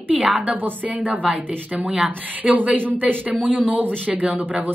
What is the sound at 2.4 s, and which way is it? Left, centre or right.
Speech, right.